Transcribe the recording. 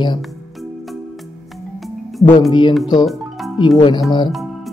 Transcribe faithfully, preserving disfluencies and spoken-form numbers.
Buen viento y buena mar.